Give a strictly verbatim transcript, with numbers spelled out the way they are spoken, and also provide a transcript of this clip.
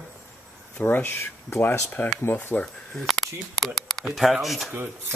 Thrush Glasspack muffler. It's cheap, but it Attached sounds good.